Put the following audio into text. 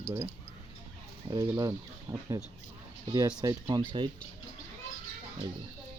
একবারে। আর এগুলো আপনার রিয়ার side, front side, এই যে।